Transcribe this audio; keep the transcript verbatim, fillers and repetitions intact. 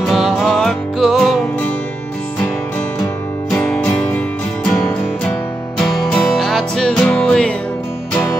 My heart goes out to the wind.